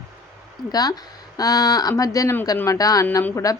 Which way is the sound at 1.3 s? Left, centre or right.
Left.